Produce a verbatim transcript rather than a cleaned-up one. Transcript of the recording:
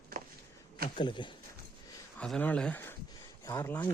மக்களுக்கு. அதனால் யாரெல்லாம்.